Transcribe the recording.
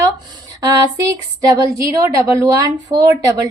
60011 4।